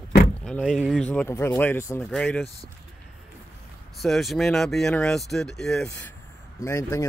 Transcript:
I know you're usually looking for the latest and the greatest, so she may not be interested if main thing